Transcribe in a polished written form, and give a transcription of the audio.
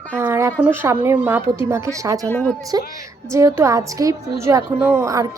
আর এখনও সামনে মা প্রতিমাকে সাজানো হচ্ছে, যেহেতু আজকেই পুজো, এখনও আর।